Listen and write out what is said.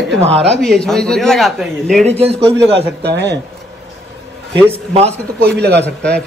तुम्हारा भी है इसमें, लगाते हैं ये। लेडीज जेंट्स कोई भी लगा सकता है, फेस मास्क तो कोई भी लगा सकता है।